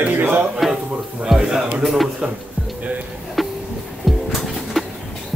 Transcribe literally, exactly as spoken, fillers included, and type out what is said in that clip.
Any result? No, tomorrow, tomorrow. You don't know what's coming. Yeah, yeah.